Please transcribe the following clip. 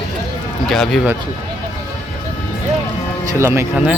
গাভী বাছুর ছিলাম এখানে।